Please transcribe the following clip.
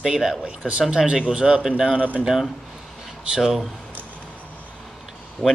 Stay that way, because sometimes it goes up and down, up and down. So when